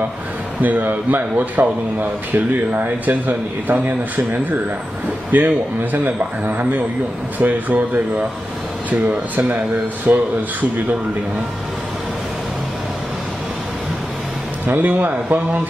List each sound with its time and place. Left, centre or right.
0.6 s speech: right
5.3 s speech: right
10.1 s speech: right
14.7 s speech: right